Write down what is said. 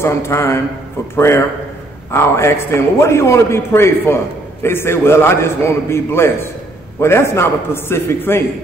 Sometime for prayer, I'll ask them, well, what do you want to be prayed for? They say, well, I just want to be blessed. Well, that's not a specific thing.